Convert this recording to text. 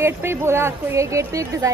Gate पे ही बोला आपको, ये गेट पे एक डिजाइन।